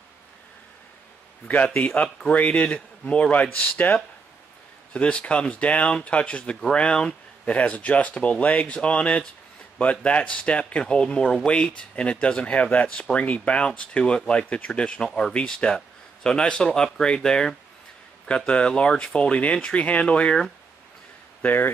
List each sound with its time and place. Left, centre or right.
1.8 s speech: left
4.9 s speech: left
21.4 s speech: left